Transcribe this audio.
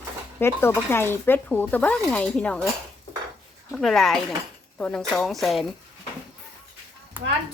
เป็ดตัวบักใหญ่ เป็ดผู้ตัวบักใหญ่พี่น้องเอ้ย บักหลายๆ เนี่ย ตัวหนึ่ง 200,000